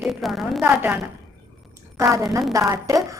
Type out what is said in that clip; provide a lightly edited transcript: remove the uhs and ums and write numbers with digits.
Pronoun ദാറ്റാണ്. കാരണം that.